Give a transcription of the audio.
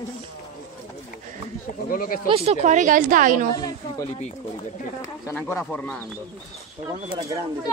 Questo qua, raga, è il Dino. Di quelli piccoli, perché stanno ancora formando. Poi quando sarà grande.